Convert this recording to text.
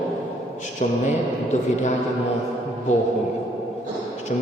Що ми довіряємо Богу, що